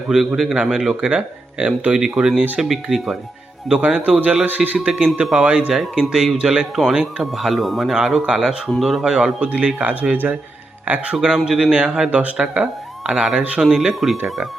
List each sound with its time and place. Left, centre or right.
0.1 s speech: centre
0.5 s speech: centre
3.8 s speech: centre
5.1 s speech: centre
5.7 s speech: centre; by 11.2 s right
11.4 s speech: centre
13.1 s speech: centre